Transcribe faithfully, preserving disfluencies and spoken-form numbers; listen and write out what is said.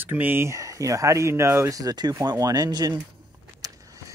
Me, you know, how do you know this is a two point one engine?